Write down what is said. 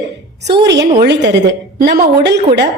சூரியன் ஒளி தருது. நம்ம உடல் கூட.